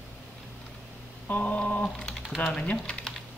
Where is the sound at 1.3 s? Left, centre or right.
Left.